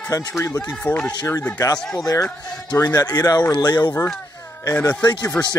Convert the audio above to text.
Country. Looking forward to sharing the gospel there during that 8-hour layover. And thank you for standing.